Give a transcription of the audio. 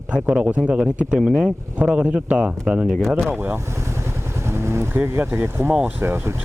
할 거라고 생각을 했기 때문에 허락을 해줬다라는 얘기를 하더라고요. 그 얘기가 되게 고마웠어요, 솔직히.